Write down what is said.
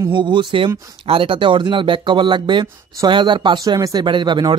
হুবহু সেম। আর এটাতে original back cover লাগবে, 6500 এমএস এর ব্যাটারি পাবেন।